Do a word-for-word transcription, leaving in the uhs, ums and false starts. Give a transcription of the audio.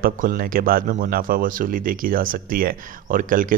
खुलने के बाद में मुनाफा वसूली देखी जा सकती है। और कल के।